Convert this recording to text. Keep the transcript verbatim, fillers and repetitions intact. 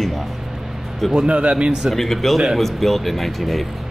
The, well, no, that means that... I mean, the building that, was built in nineteen eighty.